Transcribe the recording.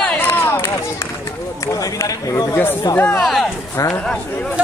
Lo pigliaste sto gol? Eh?